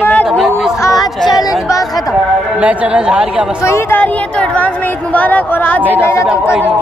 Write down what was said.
आज चैलेंज बात खत्म, मैं चैलेंज हार गया बस। तो ईद आ रही है तो एडवांस में ईद मुबारक। और आज।